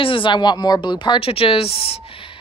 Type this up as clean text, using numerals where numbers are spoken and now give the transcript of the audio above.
Is I want more blue partridges.